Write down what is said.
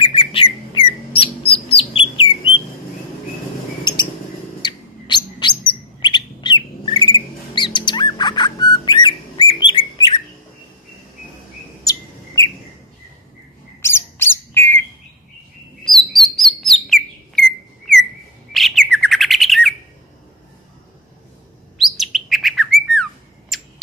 (no speech)